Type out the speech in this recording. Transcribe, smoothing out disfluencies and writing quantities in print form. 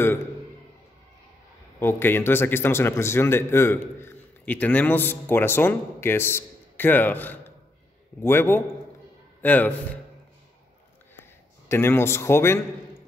E. Ok, entonces aquí estamos en la pronunciación de E. Y tenemos corazón, que es cœur. Huevo, œuf. Tenemos joven,